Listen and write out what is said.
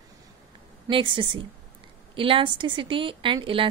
Next, see elasticity and